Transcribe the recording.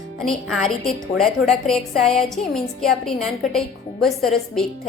અને આ રીતે થોડા થોડા ક્રેક્સ આવ્યા છે, મીન્સ કે આપણી નાનખટાઈ ખૂબ જ સરસ બેક થઈ.